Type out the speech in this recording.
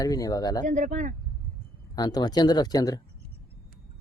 बी नाही बघायला. चंद्र पाना. आणि तुम्हाला चंद्र चंद्र.